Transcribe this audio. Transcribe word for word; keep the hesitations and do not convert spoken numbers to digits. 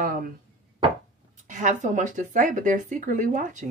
Um, have so much to say, but they're secretly watching.